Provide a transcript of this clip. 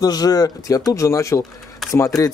Же, я тут же начал смотреть.